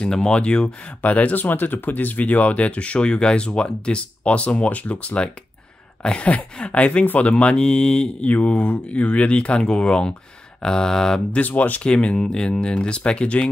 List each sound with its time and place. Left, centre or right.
0.0 s speech: centre
1.0 s speech: left; by 11.2 s centre
11.3 s speech: left
11.9 s speech: centre